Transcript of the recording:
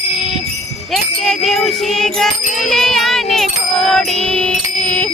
एके दिवशी ग गेली आणि घोडी.